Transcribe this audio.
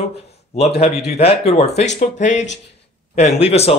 Love to have you do that. Go to our Facebook page and leave us a